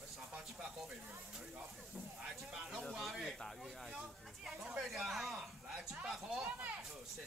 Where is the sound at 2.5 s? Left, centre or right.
Centre.